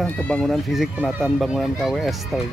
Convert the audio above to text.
Kebangunan fisik penataan bangunan KWS.